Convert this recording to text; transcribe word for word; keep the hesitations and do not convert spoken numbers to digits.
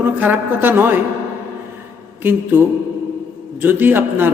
কোনো খারাপ কথা নয়, কিন্তু যদি আপনার।